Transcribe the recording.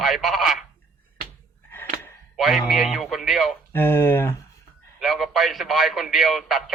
ายบ้า ไว้เมียอยู่คนเดียว เออ แล้วก็ไปสบายคนเดียวตัด